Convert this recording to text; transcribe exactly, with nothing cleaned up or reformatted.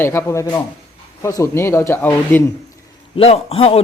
ครับพ่อแม่พี่น้อง เพราะสูตรนี้เราจะเอาดิน แล้วเฮาเอา